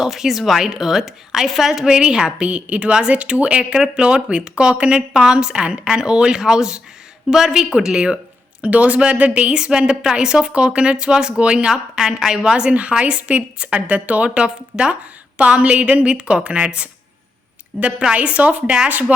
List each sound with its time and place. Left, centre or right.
0.0 s a woman's voice: centre; by 9.5 s right
9.5 s a woman's voice: centre
18.1 s a woman's voice: right